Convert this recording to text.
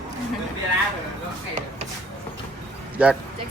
อยาก